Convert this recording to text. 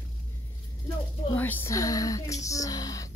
More socks.